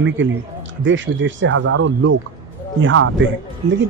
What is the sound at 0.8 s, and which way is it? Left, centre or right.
Speech, right.